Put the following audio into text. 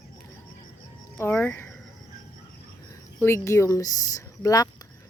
Or legumes. Black.